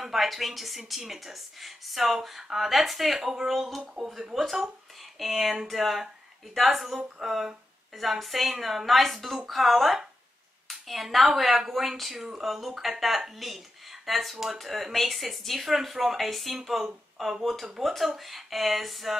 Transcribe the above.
By 20 centimeters. So that's the overall look of the bottle, and it does look, as I'm saying, a nice blue color. And now we are going to look at that lid. That's what makes it different from a simple water bottle, as